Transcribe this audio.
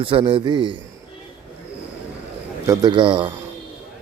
అనేది పెద్దగా.